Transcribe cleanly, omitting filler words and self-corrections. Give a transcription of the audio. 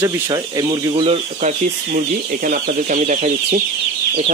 বিষয়, এই মুরগিগুলোর কয় পিস মুরগি এখানে আপনাদেরকে আমি দেখা দিচ্ছি। এখানে।